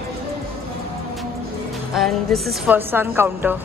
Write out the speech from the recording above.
And this is farsan counter.